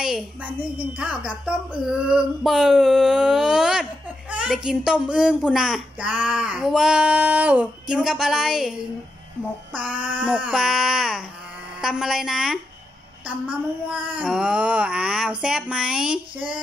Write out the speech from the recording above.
วันนี้กินข้าวกับต้มอึ่ง เบิดได้กินต้มอึ่งพุนา จ้า ว้าวกินกับอะไร หมกปลา หมกปลาตำอะไรนะ ตำมะม่วง อ๋ออ้าวแซ่บไหม แซ่